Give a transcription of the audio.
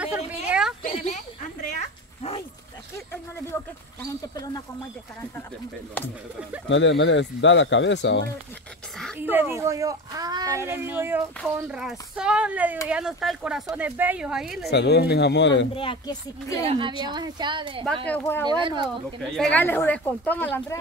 Nuestro video. Espéreme, Andrea. Ay, es que no les digo que la gente pelona como es de taranta. No les da la cabeza. ¿O? Y le digo yo, ah, le digo yo, con razón, le digo, ya no está el corazón es bello ahí. Le digo. Saludos, mis amores. Andrea, ¿qué se cree? Habíamos echado de. Va que fuera bueno. Pegarle su descontón a la Andrea.